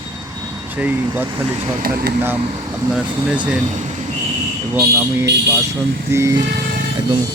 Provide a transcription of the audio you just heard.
সেই গদখালি ঝড়খালির নাম আপনারা শুনেছেন এবং আমি এই বাসন্তী একদম।